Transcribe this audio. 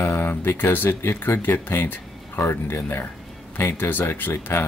Because it could get paint hardened in there. Paint does actually pass.